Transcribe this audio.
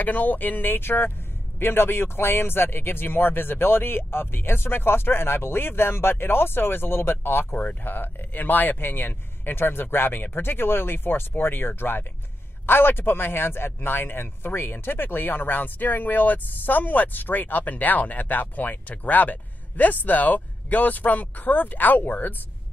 In nature. BMW claims that it gives you more visibility of the instrument cluster, and I believe them, but it also is a little bit awkward, in my opinion, in terms of grabbing it, particularly for sportier driving. I like to put my hands at 9 and 3, and typically on a round steering wheel, it's somewhat straight up and down at that point to grab it. This, though, goes from curved outwards.